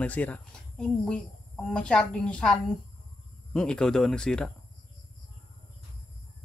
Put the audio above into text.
Nagsira. Ay, masyadong san. Ikaw daw ang nagsira.